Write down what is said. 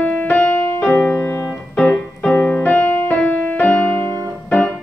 (no speech)